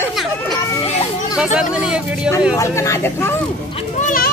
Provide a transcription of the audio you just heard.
पसंद नहीं है वीडियो में। अनमोल का ना दिखाओ।